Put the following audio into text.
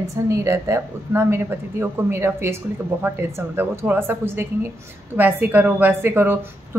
Tension नहीं रहता है उतना मेरे पतिदेव को मेरा फेस को लेकर बहुत टेंशन होता है। वो थोड़ा सा कुछ देखेंगे तो वैसे करो वैसे करो, तुम।